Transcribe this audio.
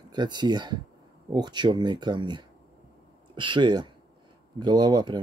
Коте. Ох, черные камни. Шея, голова прям.